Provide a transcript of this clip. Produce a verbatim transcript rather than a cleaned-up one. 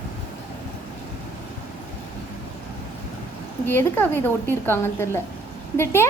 இங்கே எதுக்காக இதை ஒட்டியிருக்காங்கன்னு தெரில. இந்த டே.